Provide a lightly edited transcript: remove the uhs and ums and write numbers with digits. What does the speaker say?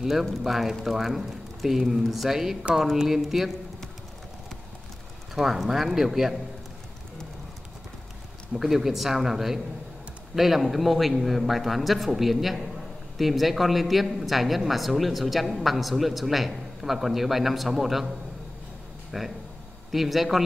Lớp bài toán tìm dãy con liên tiếp thỏa mãn điều kiện, một cái điều kiện sao nào đấy. Đây là một cái mô hình bài toán rất phổ biến nhé. Tìm dãy con liên tiếp dài nhất mà số lượng số chẵn bằng số lượng số lẻ. Các bạn còn nhớ bài 561 không? Đấy. Tìm dãy con.